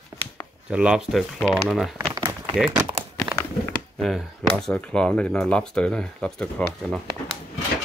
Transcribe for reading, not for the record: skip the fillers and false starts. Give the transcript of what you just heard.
Cho lobster claw nó nè. Ok. Lobster claw này nó lobster này, lobster claw cho nó.